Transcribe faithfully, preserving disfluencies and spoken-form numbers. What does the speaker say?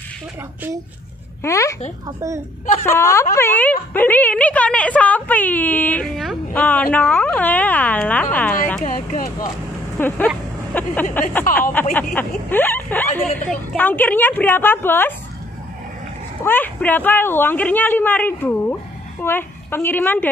Shopee. Hah? Shopee. Shopee? Beli ini kok nek Shopee? Oh no, eh, alah alah. Gagah kok. Shopee. Ongkirnya berapa, Bos? Weh, berapa? Ongkirnya lima ribu. Weh, pengiriman dari